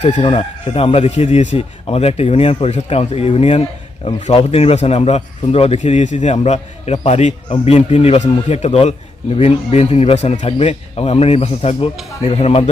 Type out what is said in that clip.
ছিল না, সেটা আমরা দেখিয়ে দিয়েছি। আমাদের একটা ইউনিয়ন পরিষদ ইউনিয়ন সভাপতি নির্বাচনে আমরা সুন্দরভাবে দেখিয়ে দিয়েছি যে আমরা এটা পারি এবং বিএনপি নির্বাচনমুখী একটা দল, বিএনপি নির্বাচনে থাকবে এবং আমরা নির্বাচনে থাকবো। নির্বাচনের মাধ্যমে।